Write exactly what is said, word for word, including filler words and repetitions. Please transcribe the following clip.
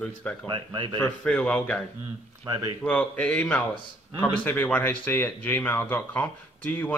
Boots back on. Maybe. For a farewell game. Mm, maybe. Well, email us, mm-hmm. cobbers T V one H D at gmail dot com. Do you want